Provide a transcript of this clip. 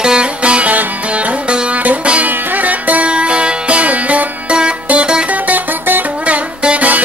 (no speech)